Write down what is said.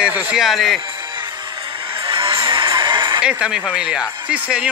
Sociales. Esta es mi familia. Sí, señor.